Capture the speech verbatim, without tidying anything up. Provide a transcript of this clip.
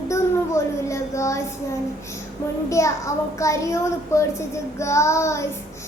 മിണ്ടുന്നു പോലുമില്ല ഗായ്സ്. ഞാൻ മുണ്ടിയ അവൻ കരയോന്ന് പേടിച്ചിട്ട് ഗായ്സ്.